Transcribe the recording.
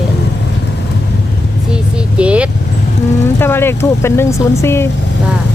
447 อืมแต่ว่าเลขถูกเป็น104 จ้า